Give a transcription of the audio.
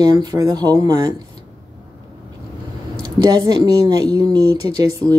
Gym for the whole month doesn't mean that you need to just lose.